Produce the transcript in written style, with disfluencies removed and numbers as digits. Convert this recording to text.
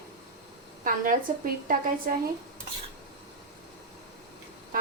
तांदळाचं पीठ टाकायचं आहे.